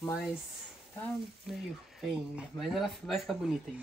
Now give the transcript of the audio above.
Mas tá meio feio, né? Mas ela vai ficar bonita ainda.